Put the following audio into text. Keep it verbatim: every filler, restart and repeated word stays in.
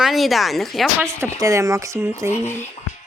Даних. Я хочу, щоб ти максимум цей.